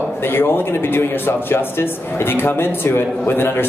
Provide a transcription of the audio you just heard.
That you're only going to be doing yourself justice if you come into it with an understanding.